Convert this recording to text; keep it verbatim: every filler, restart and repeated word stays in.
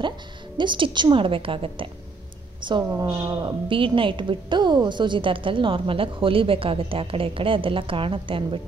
ನೀವು ಸ್ಟಿಚ್ ಮಾಡಬೇಕಾಗತ್ತೆ. ಸೊ ಬೀಡನ್ನ ಇಟ್ಬಿಟ್ಟು ಸೂಜಿ ದಾರದಲ್ಲಿ ನಾರ್ಮಲಾಗಿ ಹೊಲಿಬೇಕಾಗತ್ತೆ, ಆ ಕಡೆ ಈ ಕಡೆ ಅದೆಲ್ಲ ಕಾಣುತ್ತೆ ಅಂದ್ಬಿಟ್ಟು.